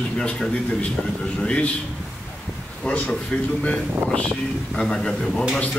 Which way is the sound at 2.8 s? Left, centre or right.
Centre.